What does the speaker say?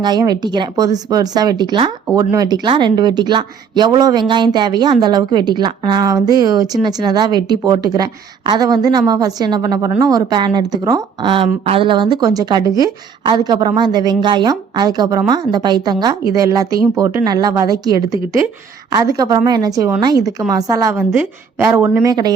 வெங்காயம் வெட்டிக்கிறேன். பொதுசு பொதுசாக வெட்டிக்கலாம், ஒன்று வெட்டிக்கலாம், ரெண்டு வெட்டிக்கலாம். எவ்வளோ வெங்காயம் தேவையோ அந்த அளவுக்கு வெட்டிக்கலாம். நான் வந்து சின்ன சின்னதாக வெட்டி போட்டுக்கிறேன். அதை வந்து நம்ம ஃபஸ்ட்டு என்ன பண்ண போகிறோம்னா, ஒரு பேன் எடுத்துக்கிறோம். அதில் வந்து கொஞ்சம் கடுகு, அதுக்கப்புறமா இந்த வெங்காயம், அதுக்கப்புறமா இந்த பைத்தங்காய், இது எல்லாத்தையும் போட்டு நல்லா வதக்கி எடுத்துக்கிட்டு அதுக்கப்புறமா என்ன செய்வோம்னா, இதுக்கு மசாலா வந்து வேறு ஒன்றுமே கிடையாது.